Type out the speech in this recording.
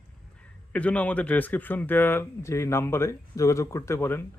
এজন্য আমাদের ডেসক্রিপশন দেওয়ার যেই নাম্বারে যোগাযোগ করতে পারেন।